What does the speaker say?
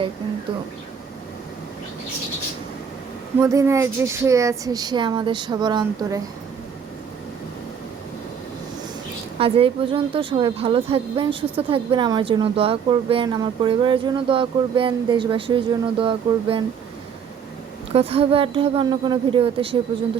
কিন্তু মদিনায় যে শুয়ে আছে সে আমাদের সবার অন্তরে। আজ এই পর্যন্ত, সবাই ভালো থাকবেন, সুস্থ থাকবেন, আমার জন্য দোয়া করবেন, আমার পরিবারের জন্য দোয়া করবেন, দেশবাসীর জন্য দোয়া করবেন। কথা হবে, আড্ডা হবে অন্য কোনো ভিডিওতে, সে পর্যন্ত।